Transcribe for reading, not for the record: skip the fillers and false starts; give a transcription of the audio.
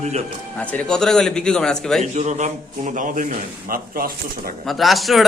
আচ্ছা, এটা কত টাকা হলে বিক্রি করবেন আজকে ভাই? এই জোড়াটা কোনো দামাদামি নয়, মাত্র 800 টাকা। মাত্র 800।